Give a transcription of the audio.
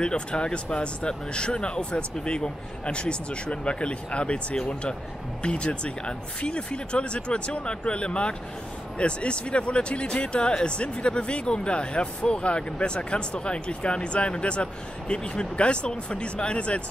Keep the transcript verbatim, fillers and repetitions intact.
Bild auf Tagesbasis, da hat man eine schöne Aufwärtsbewegung, anschließend so schön wackelig A B C runter, bietet sich an. Viele, viele tolle Situationen aktuell im Markt. Es ist wieder Volatilität da, es sind wieder Bewegungen da. Hervorragend, besser kann's doch eigentlich gar nicht sein. Und deshalb gebe ich mit Begeisterung von diesem einerseits